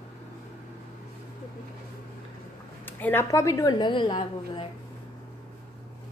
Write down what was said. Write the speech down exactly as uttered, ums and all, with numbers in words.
And I'll probably do another live over there.